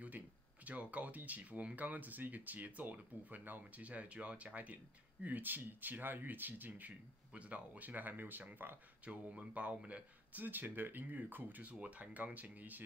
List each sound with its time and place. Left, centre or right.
0.7 s speech: right
7.3 s speech: right
9.0 s speech: right